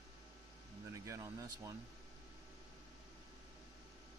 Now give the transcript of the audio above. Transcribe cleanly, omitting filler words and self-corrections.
And then again on this one.